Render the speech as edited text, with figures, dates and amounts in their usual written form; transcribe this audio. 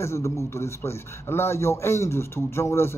To move to this place. Allow your angels to join us.